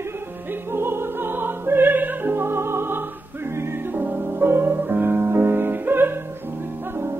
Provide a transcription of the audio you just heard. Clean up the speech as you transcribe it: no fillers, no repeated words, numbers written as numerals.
Écoute une fois, plus de mots, je.